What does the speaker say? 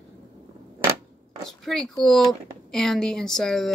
It's pretty cool, and the inside of